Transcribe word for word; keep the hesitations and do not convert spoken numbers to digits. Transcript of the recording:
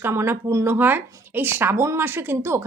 কামনা পূর্ণ হয়। এই শ্রাবণ মাসে কিন্তু।